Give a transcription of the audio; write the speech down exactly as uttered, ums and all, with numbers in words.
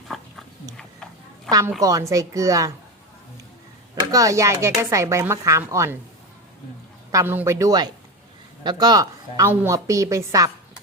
ตำก่อนใส่เกลือ แล้วก็ยายแกก็ใส่ใบมะขามอ่อน ตำลงไปด้วย แล้วก็เอาหัวปีไปสับ